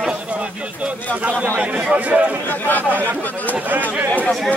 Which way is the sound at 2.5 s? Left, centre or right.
Left.